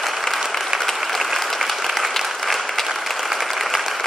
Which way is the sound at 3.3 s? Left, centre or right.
Centre.